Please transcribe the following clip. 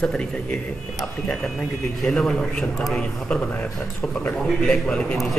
तरीका ये है कि आपने क्या करना है कि जो येलो वाला ऑप्शन था जो यहाँ पर बनाया था, इसको पकड़ के ब्लैक वाले के नीचे।